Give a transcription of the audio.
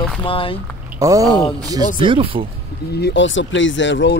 Of mine. Oh, she's beautiful. He also plays a role.